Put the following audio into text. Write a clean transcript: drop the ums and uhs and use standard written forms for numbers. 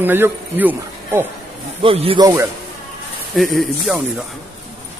ငရုတ်မြို့မှာ။အော်တော့ရေသွားဝယ်အေးအေးပြောင်းနေတော့။